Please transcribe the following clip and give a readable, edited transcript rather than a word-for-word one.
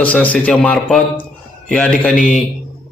संस्थेच्या मार्फत या ठिकाणी.